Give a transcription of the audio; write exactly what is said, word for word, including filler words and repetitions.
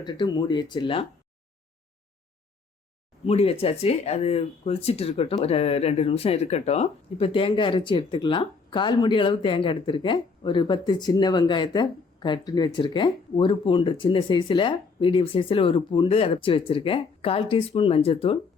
விட்டுட்டு மூடி வச்சிடலாம். மூடி வச்சாச்சு. அது கொதிச்சிட்டு இருக்கட்டும், ஒரு ரெண்டு நிமிஷம் இருக்கட்டும். இப்போ தேங்காய் அரைச்சி எடுத்துக்கலாம். கால் முடி அளவு தேங்காய் எடுத்திருக்கேன். ஒரு பத்து சின்ன வெங்காயத்தை கட் பண்ணி வச்சுருக்கேன். ஒரு பூண்டு சின்ன சைஸில், மீடியம் சைஸில் ஒரு பூண்டு அரைச்சி வச்சுருக்கேன். கால் டீஸ்பூன் மஞ்சத்தூள்.